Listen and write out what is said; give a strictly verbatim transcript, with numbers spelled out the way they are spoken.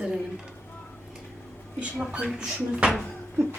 Serelim. İnşallah koyup düşmez.